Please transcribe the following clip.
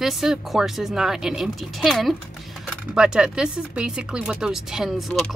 This, of course, is not an empty tin, but this is basically what those tins look